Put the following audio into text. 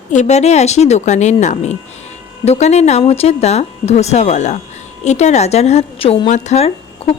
এবারে আসি দোকানের নামে। দোকানের নাম হচ্ছে দা ধোসাওয়ালা। এটা রাজারহাট চৌমাথার খুব